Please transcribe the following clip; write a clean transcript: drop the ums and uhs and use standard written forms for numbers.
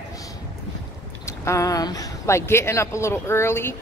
Like getting up a little early.